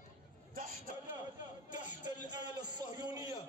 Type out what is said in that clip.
تحت الآلة الصهيونية.